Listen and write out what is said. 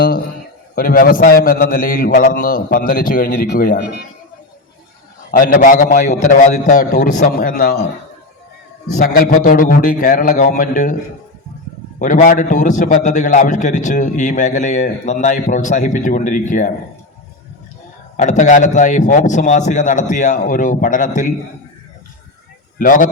ഒരു വ്യവസായം എന്ന നിലയിൽ വളർന്ന് പന്തലിച്ചു കഴിഞ്ഞിരിക്കുകയാണ്. അതിന്റെ ഭാഗമായി ഉത്തരവാദിത്ത ടൂറിസം എന്ന സങ്കല്പത്തോടു കൂടി കേരള ഗവൺമെൻറ് ഒരുപാട് ടൂറിസ്റ്റ് പദ്ധതികൾ ആവിഷ്കരിച്ച് ഈ മേഖലയെ നന്നായി പ്രോത്സാഹിപ്പിച്ചുകൊണ്ടിരിക്കുകയാണ്. അടുത്ത കാലത്തായി ഫോബ്സ് മാസിക നടത്തിയ ഒരു പഠനത്തിൽ ലോക